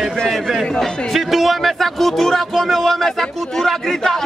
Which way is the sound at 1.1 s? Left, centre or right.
Centre.